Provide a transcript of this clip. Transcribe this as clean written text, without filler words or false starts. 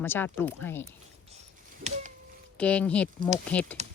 รมชาติปลูกให้ แกงเห็ดหมกเห็ด